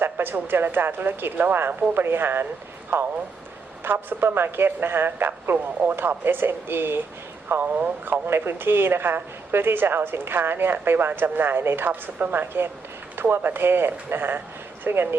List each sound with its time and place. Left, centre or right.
0.0 s speech: right
3.8 s speech: right
11.9 s speech: right